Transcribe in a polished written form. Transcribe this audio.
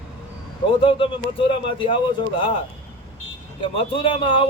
તો તમે મથુરામાંથી આવો છો? કે હા. કે મથુરામાં આવો.